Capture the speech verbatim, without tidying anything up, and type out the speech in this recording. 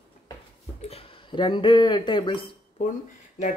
രണ്ട് table spoon.